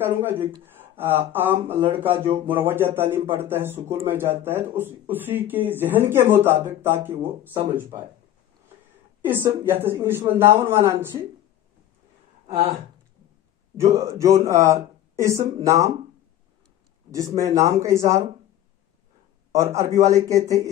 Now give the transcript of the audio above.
करूंगा जो एक आम लड़का जो मुरवजा तालीम पढ़ता है, स्कूल में जाता है, तो उसी के जहन के मुताबिक, ताकि वो समझ पाए। इसम यथ इंग्लिश में नाउन वनान, जो इसम नाम, जिसमें नाम का इजहार हो, और अरबी वाले कहते हैं।